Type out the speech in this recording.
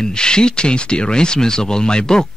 She changed the arrangements of all my books.